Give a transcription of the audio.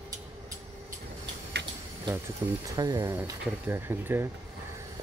자, 지금 차에 저렇게 현재.